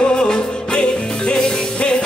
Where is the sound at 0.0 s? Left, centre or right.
Centre.